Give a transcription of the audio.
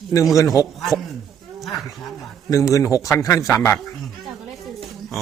16,000 53 บาท 16,053 บาท เจ้าก็เลยซื้อ